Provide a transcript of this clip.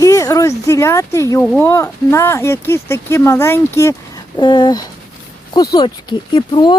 І розділяти його на якісь такі маленькі кусочки. І